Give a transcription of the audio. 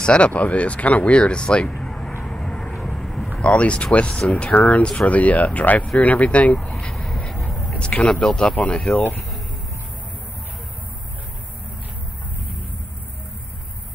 Setup of it is kind of weird. It's like all these twists and turns for the drive-through and everything. It's kind of built up on a hill.